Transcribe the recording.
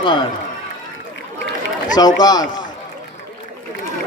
सावकाश.